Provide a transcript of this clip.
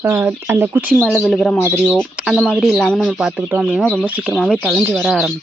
அந்த குச்சி மேலே விழுகிற மாதிரியோ அந்த மாதிரி இல்லாமல் நம்ம பார்த்துக்கிட்டோம் அப்படின்னா ரொம்ப சீக்கிரமாகவே தழைஞ்சு வர ஆரம்பிக்கும்.